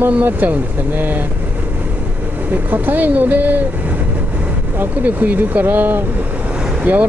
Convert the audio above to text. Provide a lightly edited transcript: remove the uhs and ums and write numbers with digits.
魔になっちゃうんですよね。で、硬いので握力いるから柔